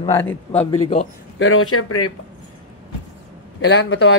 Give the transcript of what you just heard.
Money, mabili ko. Pero syempre, kailangan matawagan.